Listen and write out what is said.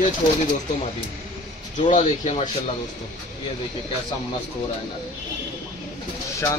ये छोड़ दी दोस्तों मादी। जोड़ा देखिए माशाल्लाह दोस्तों, ये देखिए कैसा मस्त हो रहा है नर। शान।